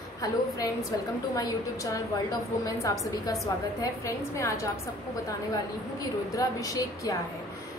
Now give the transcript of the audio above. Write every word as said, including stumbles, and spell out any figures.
Hello friends, welcome to my YouTube channel World of Womens. आप सभी का स्वागत है। फ्रेंड्स, मैं आज आप सबको बताने वाली हूँ कि रुद्राभिषेक क्या है।